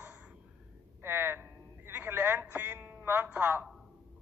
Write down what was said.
Idinka la-aantiin maanta.